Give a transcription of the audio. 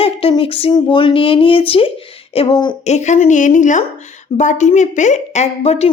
একটা mixing bowl নিয়ে নিয়েছি এবং এখানে নিয়ে নিলাম বাটি মেপে এক বাটি।